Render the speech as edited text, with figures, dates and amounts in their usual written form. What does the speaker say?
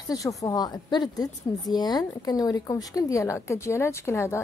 حتى تشوفوها بردت مزيان. كنوريكم الشكل ديالها، كتجي على هذا الشكل هذا.